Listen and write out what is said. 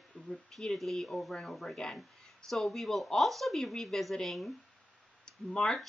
repeatedly over and over again. So we will also be revisiting March.